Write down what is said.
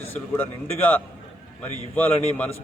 కూడా నిండుగా మరి ఇవ్వాలని మనసు.